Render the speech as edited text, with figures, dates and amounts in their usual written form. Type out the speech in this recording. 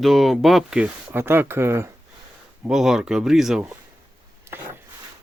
До бабки, а так болгаркою обрізав.